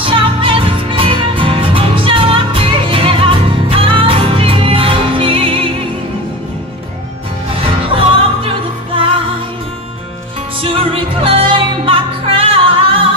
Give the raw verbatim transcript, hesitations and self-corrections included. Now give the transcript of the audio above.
Sharp as a spear, whom shall I fear? I'm still here. Walk through the fire to reclaim my crown.